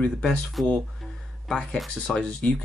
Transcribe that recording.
The best 4 back exercises you